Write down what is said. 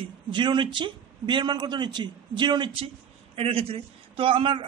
Zero নিচ্ছি, B এর মান কত নিচ্ছি? জিরো নিচ্ছি এটার ক্ষেত্রে। তো আমার।